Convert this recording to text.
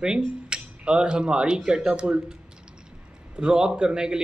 Spring और हमारी catapult rock करने के लिए।